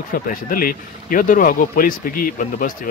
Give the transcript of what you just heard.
ಸೂಕ್ಷ್ಮ ಪ್ರದೇಶದಲ್ಲಿ ಯೋಧರು ಹಾಗೂ ಪೊಲೀಸ್ ಬಿಗಿ ಬಂದೋಬಸ್ತ್.